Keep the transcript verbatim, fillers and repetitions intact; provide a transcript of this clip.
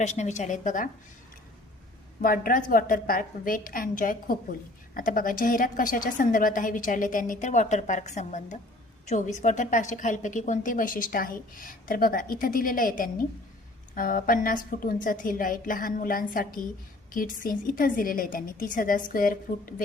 प्रश्न विचारलेत बघा. Vadraj Water Park, Wet and Joy, Khopoli. आता बघा, जाहिरात कशाच्या संदर्भात आहे विचारले त्यांनी, तर वॉटर पार्क संबंध. चोवीस, वॉटर पार्कचे खालीलपैकी कोणते वैशिष्ट्य आहे? तर बघा, इथं दिलेलं आहे त्यांनी पन्नास फूट उंच थ्रिल राईड, लहान मुलांसाठी किड्स सीन्स इथंच दिलेलं आहे त्यांनी, तीस हजार स्क्वेअर फूट.